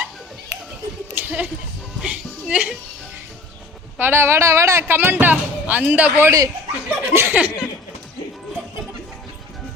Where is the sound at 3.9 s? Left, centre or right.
Right.